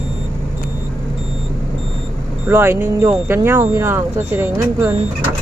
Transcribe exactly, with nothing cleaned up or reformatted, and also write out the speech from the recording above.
ร้อยหนึ่งโยงจนเหย้าพี่น้องส่วนสิได้เงินเพิ่น